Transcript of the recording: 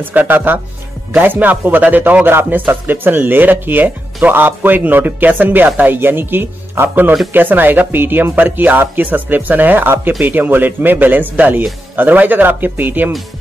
कटा था। गाइस मैं आपको बता देता हूं, अगर आपने सब्सक्रिप्शन ले रखी है तो आपको एक नोटिफिकेशन भी आता है, यानी कि आपको नोटिफिकेशन आएगा पेटीएम पर कि आपकी सब्सक्रिप्शन है, आपके पेटीएम वॉलेट में बैलेंस डालिए। अदरवाइज अगर आपके पेटीएम